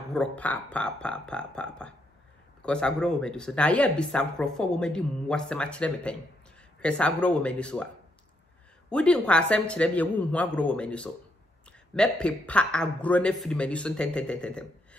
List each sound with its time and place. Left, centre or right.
0.1 s speech: centre
8.9 s speech: centre